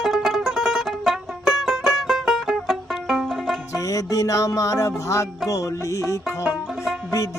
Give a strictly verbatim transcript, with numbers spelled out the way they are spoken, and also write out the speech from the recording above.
যেদিন আমার ভাগ্য লিখন বিধি।